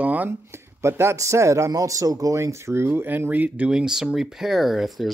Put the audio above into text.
On. But that said, I'm also going through and doing some repair. If there's